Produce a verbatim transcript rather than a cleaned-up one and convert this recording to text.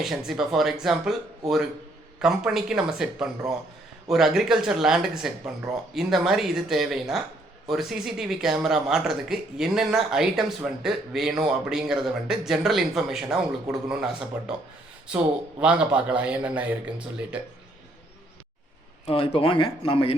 இப்போ for example ஒரு கம்பெனிக்கு நம்ம செட் பண்ணுறோம், ஒரு அக்ரிகல்ச்சர் லேண்டுக்கு செட் பண்ணுறோம். இந்த மாதிரி இது தேவைன்னா ஒரு சிசிடிவி கேமரா மாட்டுறதுக்கு என்னென்ன ஐட்டம்ஸ் வந்துட்டு வேணும் அப்படிங்கிறத வந்துட்டு ஜென்ரல் இன்ஃபர்மேஷனாக உங்களுக்கு கொடுக்கணும்னு ஆசைப்பட்டோம். ஸோ வாங்க பார்க்கலாம் என்னென்ன இருக்குன்னு சொல்லிட்டு. இப்போ வாங்க நாம்.